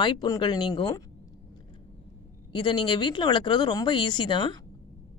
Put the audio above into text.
வாய்ப்புண்கள் நீங்கும். இதை நீங்கள் வீட்டில் வளர்க்குறது ரொம்ப ஈஸி தான்.